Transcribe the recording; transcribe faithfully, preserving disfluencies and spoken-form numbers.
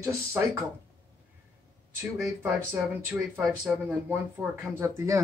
Just cycle. two eight five seven, two eight five seven, then one four comes at the end.